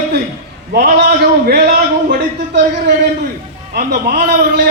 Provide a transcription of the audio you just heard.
வாளாகவும் வேலாகவும் வடித்து தருகிறேன் என்று அந்த மாணவர்களை.